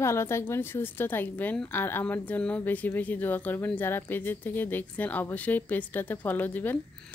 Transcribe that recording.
ভালো থাকবেন, সুস্থ থাকবেন, আর আমার জন্য বেশি বেশি দোয়া করবেন। যারা পেজের থেকে দেখছেন অবশ্যই পেজটাতে ফলো দিবেন।